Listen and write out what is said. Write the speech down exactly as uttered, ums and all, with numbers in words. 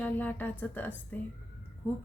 लाटाचत असते. खूप.